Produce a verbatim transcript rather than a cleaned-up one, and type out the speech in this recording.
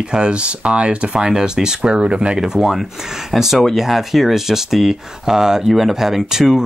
Because I is defined as the square root of negative one. And so what you have here is just the, uh, you end up having two